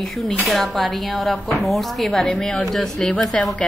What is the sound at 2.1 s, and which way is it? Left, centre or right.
A woman's voice, centre.